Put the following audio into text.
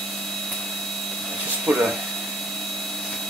I just put a